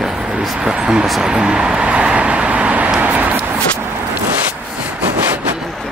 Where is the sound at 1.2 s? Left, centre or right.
Right.